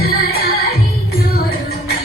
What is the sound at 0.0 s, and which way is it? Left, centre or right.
Music, left.